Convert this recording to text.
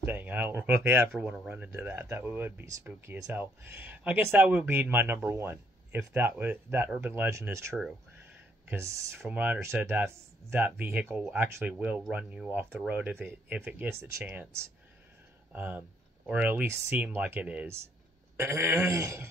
Thing. I don't really ever want to run into that. That would be spooky as hell. I guess that would be my number one if that urban legend is true. Because from what I understood, that vehicle actually will run you off the road if it gets the chance, or at least seem like it is.